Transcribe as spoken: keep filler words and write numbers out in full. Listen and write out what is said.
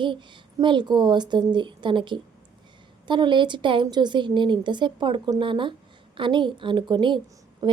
మెలకువ వస్తుంది తనకి. తను లేచి టైం చూసి నేను ఇంతసేపు పడుకున్నానా అని అనుకుని.